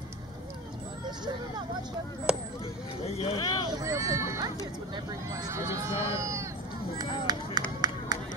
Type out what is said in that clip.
These children don't watch Yogi Bear. There you go. The real people. My kids would never even watch Disney.